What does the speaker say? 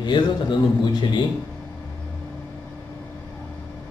Beleza, tá dando boot ali.